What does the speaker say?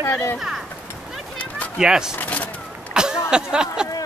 Yes.